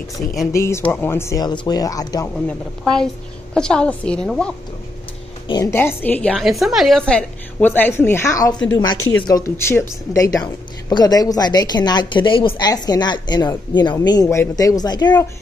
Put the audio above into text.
And these were on sale as well. I don't remember the price, but y'all will see it in the walkthrough. And that's it, y'all. And somebody else was asking me, how often do my kids go through chips? They don't. Because they was like, they cannot, because they was asking, not in a, you know, mean way, but they was like, girl,